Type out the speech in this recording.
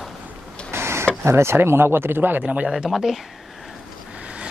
Ahora le echaremos un agua triturada que tenemos ya de tomate.